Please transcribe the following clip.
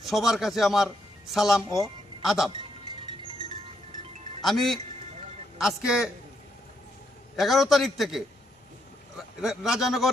সবার কাছে আমার সালাম ও আদাব। আমি আজকে 11 তারিখ থেকে রাজানগর।